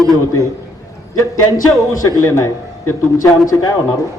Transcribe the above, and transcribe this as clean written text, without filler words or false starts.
उभे होते, जे त्यांचे होऊ शकले नाही ते तुमचे आमचे काय होणार हो?